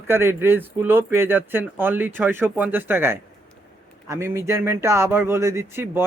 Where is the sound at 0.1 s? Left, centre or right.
Centre.